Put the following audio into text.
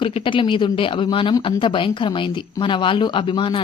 క్రికెటర్ల మీదుండే అభిమానం అంత భయంకరమైంది. మన వాళ్ళు అభిమానాన్ని.